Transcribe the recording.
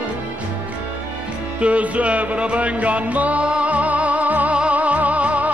Te serve per ingannare.